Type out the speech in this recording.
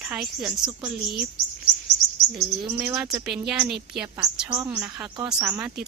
ท้ายเขื่อนซุปเปอร์ลีฟ หรือไม่ว่าจะเป็นหญ้าเนเปียปากช่องนะคะ ก็สามารถติด